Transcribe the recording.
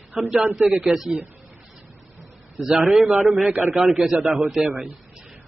हम जानते हैं कि कैसी है, ज़ाहिर ही मालूम है कि अरकान कैसे अदा होते हैं भाई।